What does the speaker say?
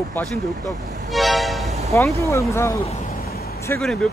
마신 데 없다고. 광주 영상 최근에 몇